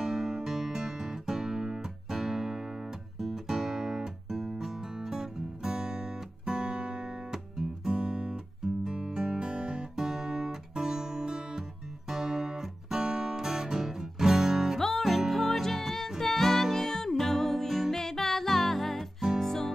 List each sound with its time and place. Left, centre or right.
0.0 s music: centre
8.8 s guitar: centre
12.1 s music: centre
14.8 s music: centre